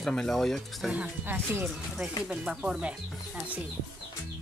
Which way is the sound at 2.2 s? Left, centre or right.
Centre.